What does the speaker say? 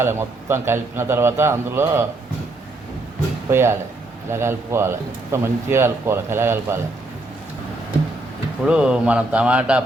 మొత్తం కలిపిన తర్వాత అందులో పోయాలి. ఇలా కలుపుకోవాలి, మొత్తం మంచిగా కలుపుకోవాలి, కలపాలి. ఇప్పుడు మనం టమాటా.